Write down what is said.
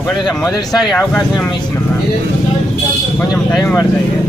ఒకటేసారి మొదటిసారి అవకాశం ఇచ్చినామా, కొంచెం టైం పడుతుంది.